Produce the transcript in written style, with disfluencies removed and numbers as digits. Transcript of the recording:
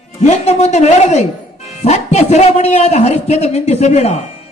ಎಂದು ಮುಂದೆ ನೋಡದೆ ಸತ್ಯ ಶಿರೋಮಣಿಯಾದ ಹರಿಶ್ಚಂದ್ರ ನಿಂದಿಸಬೇಡ.